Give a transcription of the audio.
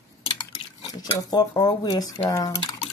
With your fork or whisk, y'all.